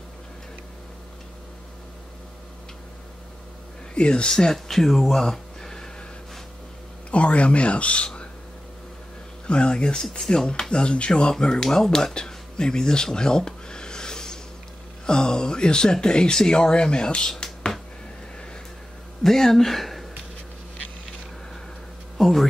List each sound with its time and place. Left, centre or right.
3.9 s speech: left
4.3 s speech: centre
4.6 s speech: centre
7.1 s speech: left
9.5 s speech: left; by 12.1 s centre
12.3 s a sound: left
15.0 s speech: left
17.3 s a sound: left
19.2 s speech: centre
22.1 s speech: centre